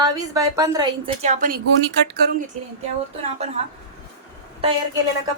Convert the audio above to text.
22 bye 15 इंचाची आपण ही गोणी cut करून घेतलेली आहे. त्यावरतून आपण हा तयार केलेला कप.